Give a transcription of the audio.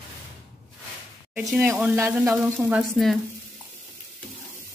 बिथिं अनलाजों दाउजों संगासिनो।